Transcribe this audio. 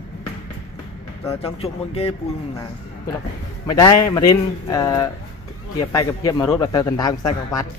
តើចង់ជួបមុនគេពូណា មិនដែរមករៀនជាបេក្ខភាពមួយរូបដែលទៅដណ្ដើមខ្សែក្រវ៉ាត់។